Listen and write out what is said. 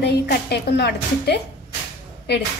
ഈ കട്ടയൊക്കെ ഒന്ന് ഉടച്ചിട്ട് എടുക്കുക.